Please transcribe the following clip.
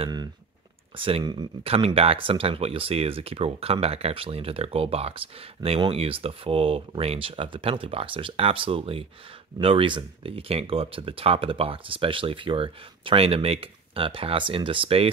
Coming back, sometimes what you'll see is the keeper will come back actually into their goal box and they won't use the full range of the penalty box. There's absolutely no reason that you can't go up to the top of the box, especially if you're trying to make a pass into space.